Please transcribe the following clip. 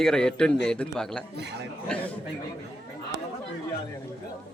சீக்கிரம் எட்டுன்னு எதிர்பார்க்கல.